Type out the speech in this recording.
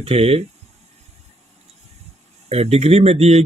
थे। डिग्री में दिए।